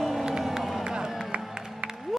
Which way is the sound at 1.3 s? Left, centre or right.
Right.